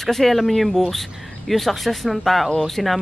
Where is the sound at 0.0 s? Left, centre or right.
Centre.